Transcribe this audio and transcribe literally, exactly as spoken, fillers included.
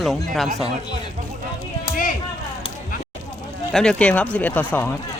หลงรามสองครับ แต้มเดียวเกมครับ สิบเอ็ด ต่อ สอง ครับ